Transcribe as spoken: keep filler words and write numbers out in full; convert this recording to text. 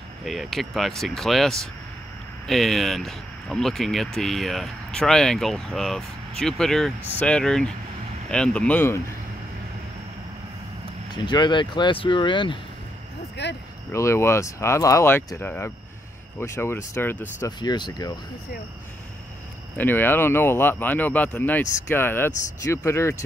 A, a kickboxing class, and I'm looking at the uh, triangle of Jupiter, Saturn, and the moon. Did you enjoy that class we were in? That was good. Really was. I, I liked it. I, I wish I would have started this stuff years ago. Me too. Anyway, I don't know a lot, but I know about the night sky. That's Jupiter to